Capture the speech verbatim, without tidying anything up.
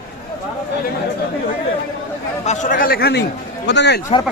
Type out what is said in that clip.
পাঁচশো টাকা লেখা নেই। কত গেল?